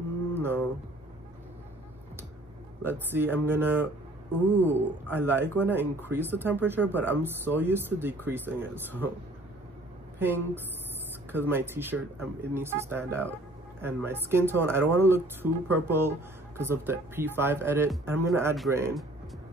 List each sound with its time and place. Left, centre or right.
0.3 s a sound: centre
2.8 s speech: centre
5.1 s speech: centre
10.1 s a woman's voice: centre